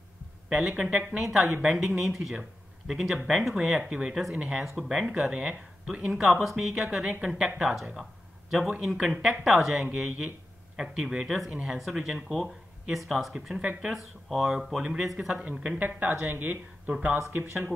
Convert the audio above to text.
पहले कंटेक्ट नहीं था, ये बेंडिंग नहीं थी जब, लेकिन जब बेंड हुए हैं एक्टिवेटर्स, इनहेंस को बेंड कर रहे हैं, तो इनका आपस में ये क्या कर रहे हैं, कंटेक्ट आ जाएगा। जब वो इन कंटेक्ट आ जाएंगे, ये activators enhancer reason को इस ट्रांसक्रिप्शन फैक्टर्स और पॉलीमरेज के साथ इन कंटेक्ट आ जाएंगे, तो ट्रांसक्रिप्शन को।